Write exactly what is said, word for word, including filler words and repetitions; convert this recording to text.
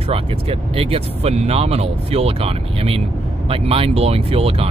Truck. It's get it gets phenomenal fuel economy. I mean, like mind-blowing fuel economy.